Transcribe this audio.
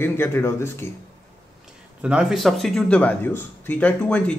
Again get rid of this k. So now if we substitute the values, theta 2 and theta